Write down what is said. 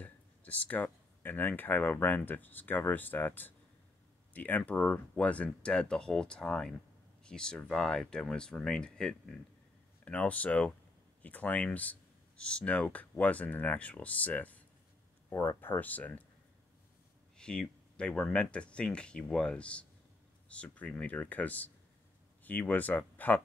And then Kylo Ren discovers that the Emperor wasn't dead the whole time. He survived and was remained hidden. And also, he claims Snoke wasn't an actual Sith or a person. They were meant to think he was Supreme Leader because he was a puppet.